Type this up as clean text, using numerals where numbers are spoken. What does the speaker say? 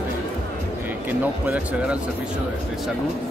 Que no puede acceder al servicio de salud.